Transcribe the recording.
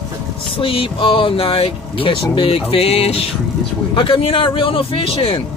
Sleep all night, catching big fish. How come you're not real no fishing?